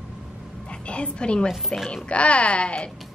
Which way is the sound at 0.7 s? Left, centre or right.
Left.